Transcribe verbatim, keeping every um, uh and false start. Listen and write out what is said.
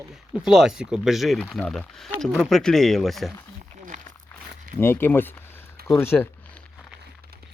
Ну, пластик обезжирить треба, щоб воно приклеїлося. Не якимось, коротше,